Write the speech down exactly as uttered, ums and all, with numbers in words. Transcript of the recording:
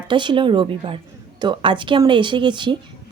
এটা ছিল রবিবার। তো আজকে আমরা এসে গেছি।